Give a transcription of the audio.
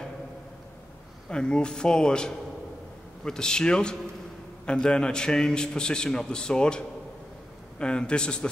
I move forward with the shield, and then I change position of the sword. And this is the